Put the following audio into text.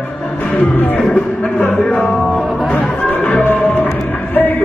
안녕하세요.